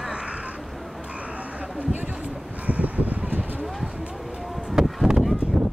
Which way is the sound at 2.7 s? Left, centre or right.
Right.